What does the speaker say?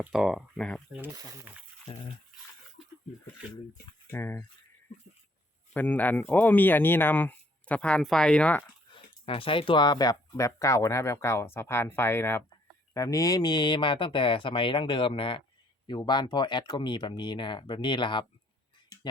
ต่อนะครับ ยังไม่ฟังเหรอ อ่า เป็นอันโอ้มีอันนี้นำสะพานไฟเนาะใช้ตัวแบบเก่านะครับแบบเก่าสะพานไฟนะครับ แบบนี้มีมาตั้งแต่สมัยดั้งเดิมนะฮะอยู่บ้านพ่อแอดก็มีแบบนี้นะฮะแบบนี้แหละครับ